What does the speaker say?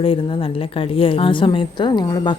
ഇരുന്ന് നല്ല കളിയായിരുന്നു. ആ സമയത്ത് ഞങ്ങൾ.